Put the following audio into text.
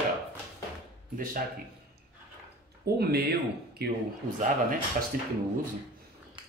Ó, vou deixar aqui. O meu, que eu usava, né? Faz tempo que eu não uso.